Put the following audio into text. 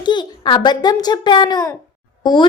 అబద్ధం చెప్పాను.